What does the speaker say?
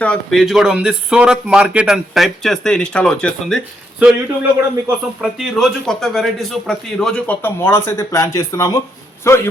Page కూడా ఉంది. Surat market అని టైప్ చేస్తే ఇన్స్టాలో వచ్చేస్తుంది. సో యూట్యూబ్ లో కూడా మీకోసం ప్రతిరోజు కొత్త వెరైటీస్, ప్రతిరోజు కొత్త మోడల్స్ అయితే ప్లాన్ చేస్తున్నాము. సో.